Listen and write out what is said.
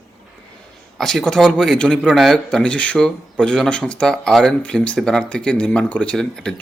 আজকে কথা বলবো এই জনপ্রিয় নায়ক তার নিজস্ব প্রযোজনা সংস্থা RN ফিল্মসের ব্যানার থেকে নির্মাণ করেছিলেন একটা।